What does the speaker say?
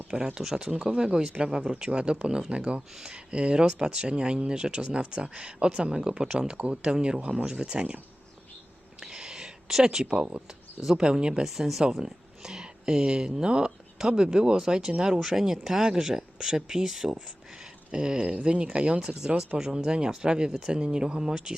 Operatu szacunkowego i sprawa wróciła do ponownego rozpatrzenia. Inny rzeczoznawca od samego początku tę nieruchomość wyceniał. Trzeci powód, zupełnie bezsensowny. No, to by było, słuchajcie, naruszenie także przepisów wynikających z rozporządzenia w sprawie wyceny nieruchomości.